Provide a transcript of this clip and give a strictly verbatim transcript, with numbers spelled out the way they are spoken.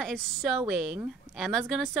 Is sewing. Emma's gonna sew.